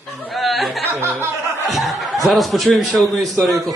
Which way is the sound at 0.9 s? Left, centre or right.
Right.